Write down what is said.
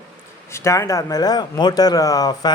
Stand ಆದಮೇಲೆ motor fan.